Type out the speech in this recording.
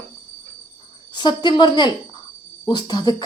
സത്യം പറഞ്ഞാൽ ഉസ്താദ്.